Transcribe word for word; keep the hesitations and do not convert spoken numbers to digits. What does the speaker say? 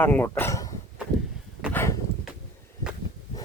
างหมด